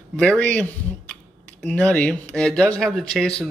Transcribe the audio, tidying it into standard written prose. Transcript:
Very nutty, and it does have the taste of